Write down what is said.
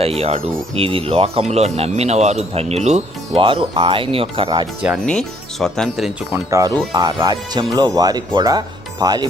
అయ్యాడు. ఇది లోకంలో నమ్మిన వారు ధన్యులు, వారు ఆయన యొక్క రాజ్యాన్ని స్వతంత్రించుకుంటారు. ఆ రాజ్యంలో వారి కూడా పాలి.